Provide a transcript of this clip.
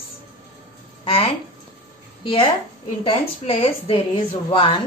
And here in tens place there is 1.